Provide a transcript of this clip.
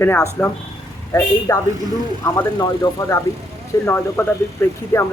এখানে আসলাম। এই দাবিগুলো আমাদের 9 দফা দাবি। সেই 9 দফা দাবির প্রেক্ষিতে আমরা।